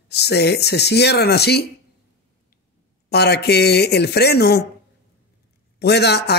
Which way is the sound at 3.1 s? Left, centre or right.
Left.